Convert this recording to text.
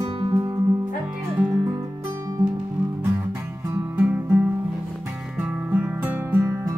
(no speech)